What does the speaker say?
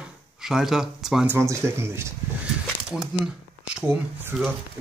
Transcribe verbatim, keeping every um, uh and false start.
Schalter zweiundzwanzig Deckenlicht. Unten Strom für